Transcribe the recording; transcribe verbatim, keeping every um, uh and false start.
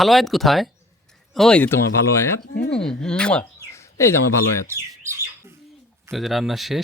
ভালো আয়াত কোথায়? ওই যে তোমার ভালো আয়াত। হুম, মুয়া। এই যে আমার ভালো আয়াত। তো এই যে রান্না শেষ।